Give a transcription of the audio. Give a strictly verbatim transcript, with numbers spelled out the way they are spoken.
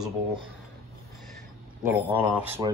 Little on-off switch.